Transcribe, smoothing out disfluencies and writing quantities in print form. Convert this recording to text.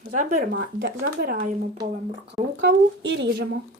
Забираємо поле рукаву і ріжемо.